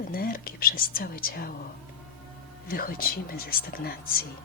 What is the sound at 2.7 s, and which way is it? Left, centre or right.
A woman's voice, left.